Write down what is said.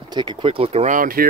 Take a quick look around here.